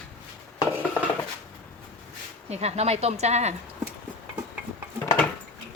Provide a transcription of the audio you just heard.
นี่ค่ะหน่อไม้ต้มจ้า